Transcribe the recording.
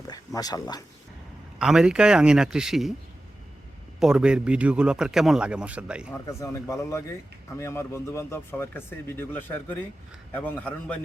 মাশাআল্লাহ। আমেরিকায় আঙিনা কৃষি পর্বের ভিডিওগুলো আপনার কেমন লাগে মোর্শেদ ভাই? আমার কাছে অনেক ভালো লাগে। আমি আমার বন্ধু বান্ধব সবার কাছে এই ভিডিওগুলো শেয়ার করি এবং হারুন ভাই।